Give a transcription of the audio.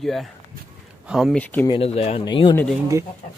जो है हम इसकी मेहनत ज़ाया नहीं होने देंगे।